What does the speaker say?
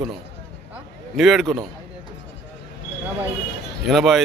నువ్వు ఏడుకున్నావు? 80.